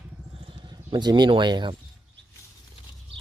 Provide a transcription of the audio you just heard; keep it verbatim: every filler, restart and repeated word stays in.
มันจะมีหน่วยครับ